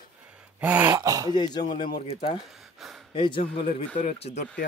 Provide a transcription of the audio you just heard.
এই যে এই জঙ্গলের মুরগিটা, এই জঙ্গলের ভিতরে হচ্ছে দৌড়তে।